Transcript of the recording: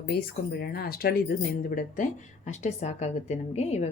ಬೇಯಿಸ್ಕೊಂಡ್ಬಿಡೋಣ. ಅಷ್ಟರಲ್ಲಿ ಇದು ನೆಂದು ಬಿಡುತ್ತೆ, ಅಷ್ಟೇ ಸಾಕಾಗುತ್ತೆ ನಮಗೆ. ಇವಾಗ.